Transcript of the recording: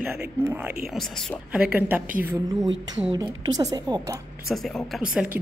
Avec moi et on s'assoit avec un tapis velours et tout. Donc tout ça c'est Orca. Tout ça c'est Orca. Pour celles qui